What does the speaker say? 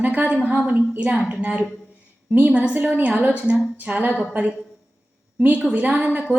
శౌనకాది మహాముని ఇలా అంటున్నారు, మీ మనసులోని ఆలోచన చాలా గొప్పది. మీకు విలానన్న.